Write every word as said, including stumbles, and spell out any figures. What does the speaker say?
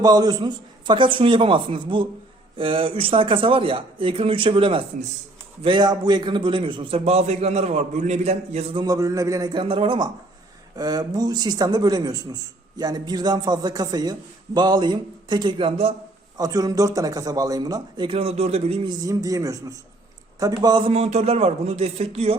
Bağlıyorsunuz. Fakat şunu yapamazsınız. Bu üç tane kasa var ya, ekranı üçe bölemezsiniz. Veya bu ekranı bölemiyorsunuz. Tabii bazı ekranlar var. Bölünebilen, yazılımla bölünebilen ekranlar var ama e, bu sistemde bölemiyorsunuz. Yani birden fazla kasayı bağlayayım. Tek ekranda atıyorum dört tane kasa bağlayayım buna. Ekranı dörde böleyim, izleyeyim diyemiyorsunuz. Tabii bazı monitörler var. Bunu destekliyor.